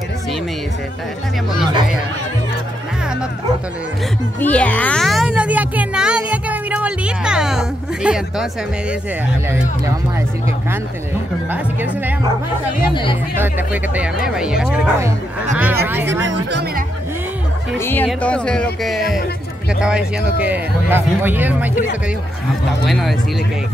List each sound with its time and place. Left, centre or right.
4.4 s a sound: centre
14.2 s speech: centre
16.1 s speech: right
17.7 s speech: centre
22.8 s speech: centre